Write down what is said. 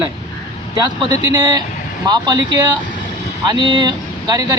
आहे. त्याच पद्धतीने महापालिका आणि कार्यकारी.